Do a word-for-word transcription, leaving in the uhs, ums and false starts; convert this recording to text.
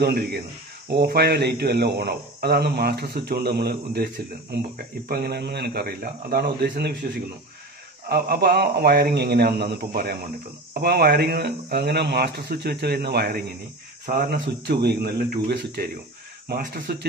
ചെയ്തുകൊണ്ടിരിക്കുന്നത്. ഓഫായ ലൈറ്റും എല്ലാം ഓണാവും. അതാണ് മാസ്റ്റർ സ്വിച്ച് കൊണ്ട് നമ്മൾ ഉദ്ദേശിച്ചിരുന്നത് മുമ്പൊക്കെ. ഇപ്പം എങ്ങനെയാണെന്ന് എനിക്കറിയില്ല, അതാണ് ഉദ്ദേശിച്ചതെന്ന് വിശ്വസിക്കുന്നു. അപ്പോൾ ആ വയറിങ് എങ്ങനെയാണെന്നാണ് ഇപ്പോൾ പറയാൻ വേണ്ടി പോകുന്നത്. അപ്പോൾ ആ വയറിങ് അങ്ങനെ മാസ്റ്റർ സ്വിച്ച് വെച്ച് വരുന്ന വയറിങ്ങിന് സാധാരണ സ്വിച്ച് ഉപയോഗിക്കുന്നതെല്ലാം to way switch ആയിരിക്കും. Master switch.